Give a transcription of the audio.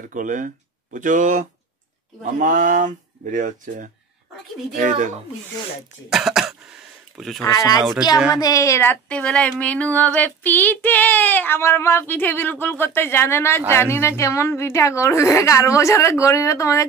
কোলে পুচু মামা বেরিয়ে হচ্ছে। এই দেখো পুচু ছোটার সময় উঠেছে। আমাদের রাত্রিবেলায় মেনু হবে পিঠে। আমার মা পিঠে বিলকুল করতে জানে না, জানি না কেমন পিঠা করবে। কার বছরে গরিবে তোমাদের।